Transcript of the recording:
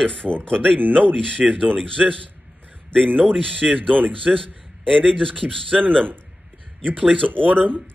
Fraud, because they know these shares don't exist. They know these shares don't exist, and they just keep sending them. You place an order.